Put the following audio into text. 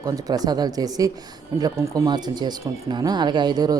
కొంచెం ప్రసాదాలు చేసి ఇంట్లో కుంకుమార్చన చేసుకుంటున్నాను. అలాగే ఐదో రోజు.